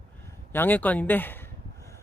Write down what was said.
양액관인데.